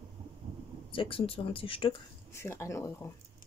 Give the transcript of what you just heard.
26 Stück für 1 Euro.